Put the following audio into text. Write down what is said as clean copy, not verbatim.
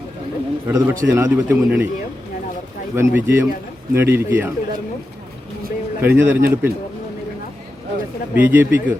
ഇടതുപക്ഷ ജനാധിപത്യ മുന്നണി വൻ വിജയം നേടിയിരിക്കുകയാണ്. കഴിഞ്ഞ തെരഞ്ഞെടുപ്പിൽ ബിജെപിക്ക്